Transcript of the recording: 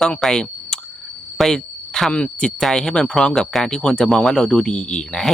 ต้องไปทำจิตใจให้มันพร้อมกับการที่คนจะมองว่าเราดูดีอีกนะ